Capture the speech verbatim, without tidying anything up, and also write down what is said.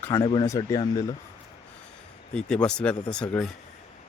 खाण्यापिण्यासाठी आणलेलं. ते इथे बसल्यात आता सगळे.